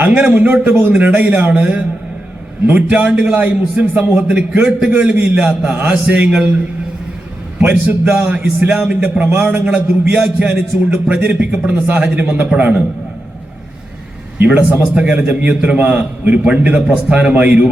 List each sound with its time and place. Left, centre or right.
0.0 s a man's voice: right
7.6 s a man's voice: right
14.4 s a man's voice: right